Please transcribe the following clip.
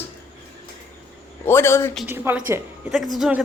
ওই টিকটিকি পালাচ্ছে, এটাকে দুজনকে।